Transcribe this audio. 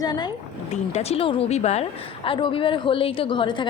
জানাই। দিনটা ছিল রবিবার, আর রবিবার হলেই তো ঘরে থাকা।